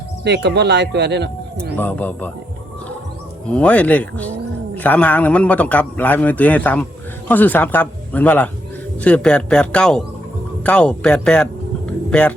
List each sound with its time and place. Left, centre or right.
0.3 s speech: right
1.7 s speech: centre
3.5 s a man's voice: centre